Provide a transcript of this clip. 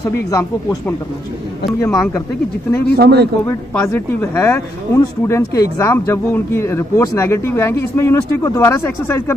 सभी एग्जाम को पोस्टपोन करना चाहिए। हम ये मांग करते हैं कि जितने भी student Covid positive है, उन स्टूडेंट्स के एग्जाम जब वो उनकी रिपोर्ट्स नेगेटिव आएंगी, इसमें यूनिवर्सिटी को दोबारा से एक्सरसाइज करनी।